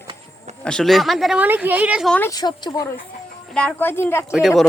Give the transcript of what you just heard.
আসলে আমাদের অনেক এইটা অনেক সবচেয়ে বড় হয়েছে। এটা আর কয়দিন রাখলে ওইটা বড়।